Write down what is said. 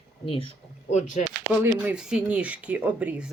ніжку. Отже, коли ми всі ніжки обрізали,